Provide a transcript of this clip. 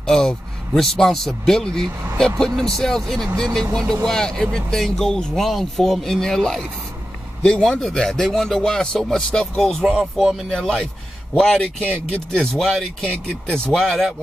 Of responsibility. They're putting themselves in it. Then they wonder why everything goes wrong for them in their life. They wonder that. They wonder why so much stuff goes wrong for them in their life. Why they can't get this, why they can't get this, why that.